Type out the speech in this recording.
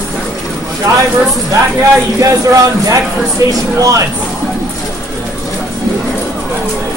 Shy versus Bat Guy, you guys are on deck for Station 1.